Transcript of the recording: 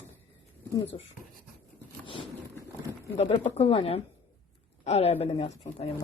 No cóż. Dobre pakowanie. Ale ja będę miała sprzątanie w